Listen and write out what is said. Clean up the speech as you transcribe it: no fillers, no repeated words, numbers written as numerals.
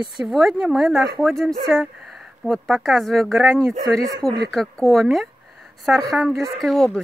Сегодня мы находимся, вот показываю границу Республики Коми с Архангельской областью.